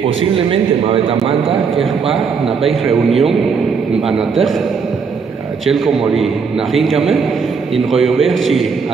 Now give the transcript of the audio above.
Posiblemente ma wetaman ta kej b'a nab'ey reunión nb'anatej achel como ri najin kame y nqoyob'ej chi.